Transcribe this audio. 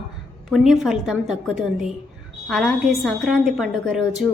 పుణ్య ఫలితం దక్కుతుంది. అలాగే సంక్రాంతి పండుగ రోజు.